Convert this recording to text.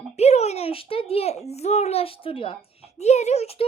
Bir oynayışta diye zorlaştırıyor. Diğeri 3-4.